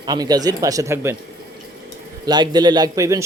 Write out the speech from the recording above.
আমি গাজীর পাশে থাকবেন। লাইক দিলে লাইক পাইবেন।